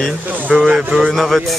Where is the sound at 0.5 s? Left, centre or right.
Centre.